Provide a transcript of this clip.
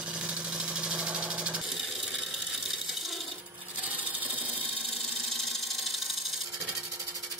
(no speech)